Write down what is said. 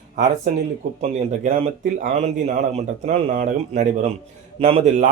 அரசநெல்லி குப்பம் என்ற கிராமத்தில் ஆனந்தி நாடக மன்றத்தினால் நாடகம் நடைபெறும். நமது.